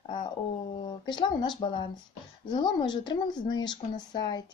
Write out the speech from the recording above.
пішла у наш баланс. Загалом ми ж отримали знижку на сайті.